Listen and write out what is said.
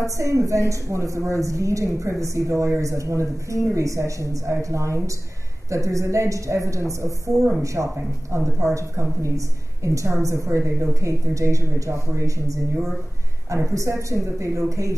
That same event, one of the world's leading privacy lawyers at one of the plenary sessions outlined that there's alleged evidence of forum shopping on the part of companies in terms of where they locate their data-rich operations in Europe, and a perception that they locate